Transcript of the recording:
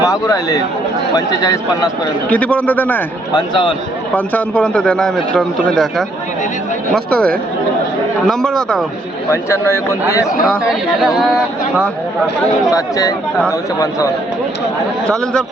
मागू राहिले 45-50 पर्यंत. कितीपर्यंत देणार आहे? 55. 55पर्यंत देणार आहे मित्रांनो. तुम्ही देखा, मस्त आहे. नंबर बताओ. 9529. हां हां 700 955. चालेल जर.